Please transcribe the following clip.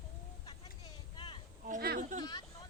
ปูกับท่านเอกอะ อ้าว สตาร์ทรถ